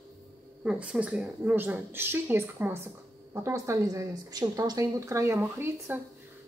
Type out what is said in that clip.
Ну, в смысле, нужно сшить несколько масок, потом остальные завязки. Почему? Потому что они будут края махриться.